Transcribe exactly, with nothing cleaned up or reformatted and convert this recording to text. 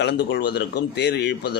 கலந்து கொள்வதற்கும் தேர் இழுப்பதற்கும்.